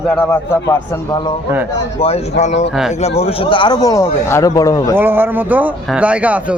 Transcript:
বেড়া বাচ্চা, পার্সেন্ট ভালো, বয়স ভালো, এগুলা ভবিষ্যতে আরো বড় হবে, আরো বড় হবে, বড় হওয়ার মতো জায়গা আছে।